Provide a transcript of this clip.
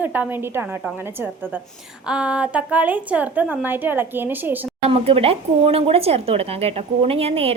കിട്ടാൻ വേണ്ടിയിട്ടാണ് കേട്ടോ അങ്ങനെ ചേർത്തത്. തക്കാളി ചേർത്ത് നന്നായിട്ട് ഇളക്കിയതിന് ശേഷം നമുക്കിവിടെ കൂണും കൂടെ ചേർത്ത് കൊടുക്കാം കേട്ടോ. കൂണ് ഞാൻ നേരത്തെ